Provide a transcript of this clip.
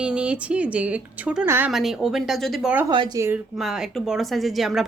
নিয়েছি, যে ছোটো না, মানে ওভেনটা যদি বড় হয়, যে একটু বড় সাইজের যে আমরা।